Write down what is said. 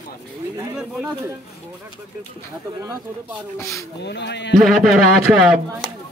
यहाँ पर आज का।